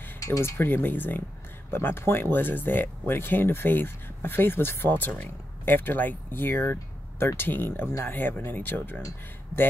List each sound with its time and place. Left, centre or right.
0.6 s speech: left